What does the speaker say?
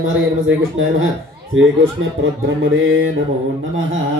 నమః శ్రీకృష్ణాయ నమః. శ్రీకృష్ణ పరబ్రహ్మణే నమో నమః.